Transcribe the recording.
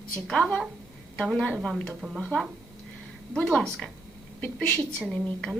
Цікава та вона вам допомогла. Будь ласка, підпишіться на мій канал.